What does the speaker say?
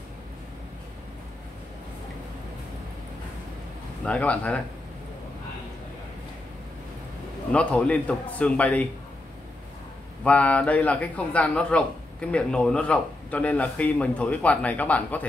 Đấy, các bạn thấy đấy. Nó thổi liên tục, sương bay đi. Và đây là cái không gian nó rộng, cái miệng nồi nó rộng, cho nên là khi mình thổi cái quạt này các bạn có thể.